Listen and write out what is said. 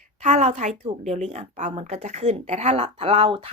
ถ้าเราทายถูกเดี๋ยวลิงก์อั่งเปามันก็จะขึ้น แต่ถ้าเรา